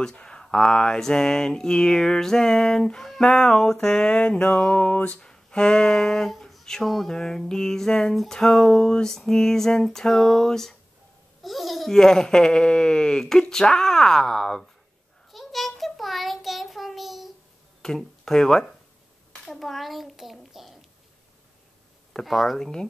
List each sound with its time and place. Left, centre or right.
0.0 s speech: centre
4.5 s music: left
5.2 s speech: centre
7.2 s a child's voice: centre
12.0 s speech: centre
15.3 s child singing: centre
17.8 s a child's voice: centre
22.2 s a child's voice: centre
22.6 s speech: centre